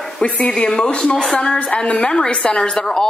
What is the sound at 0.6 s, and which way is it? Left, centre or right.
Speech, centre.